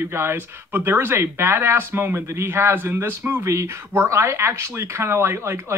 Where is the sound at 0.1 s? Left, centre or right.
Right.